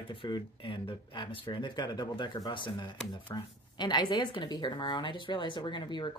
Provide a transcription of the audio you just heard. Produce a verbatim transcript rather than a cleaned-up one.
The food and the atmosphere, and they've got a double-decker bus in the in the front. And Isaiah's gonna be here tomorrow, and I just realized that we're gonna be recording.